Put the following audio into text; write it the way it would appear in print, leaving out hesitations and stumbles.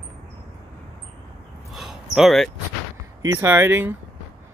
All right. He's hiding.